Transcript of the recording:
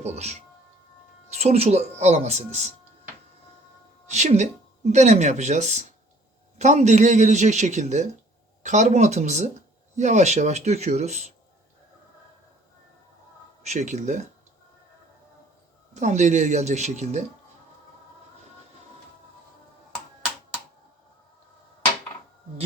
Olur. Sonuç alamazsınız. Şimdi deneme yapacağız. Tam deliğe gelecek şekilde karbonatımızı yavaş yavaş döküyoruz. Bu şekilde. Tam deliğe gelecek şekilde.